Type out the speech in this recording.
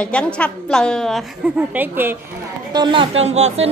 Ceeb tshaj plaws, peb ces tuaj noj rau npo xwb.